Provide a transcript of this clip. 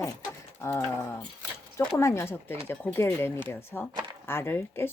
조그만 녀석들이 이제 고개를 내밀어서 알을 깰.